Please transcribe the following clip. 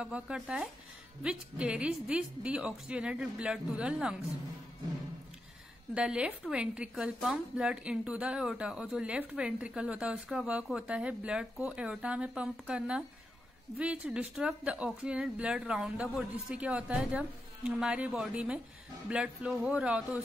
Work करता है, which carries this deoxygenated blood to the lungs. The left ventricle pump blood into the aorta. और जो left ventricle होता है उसका वर्क होता है ब्लड को एओर्टा में पंप करना, which disturb the oxygenated blood round the body. जिससे क्या होता है, जब हमारी बॉडी में ब्लड फ्लो हो रहा हो तो।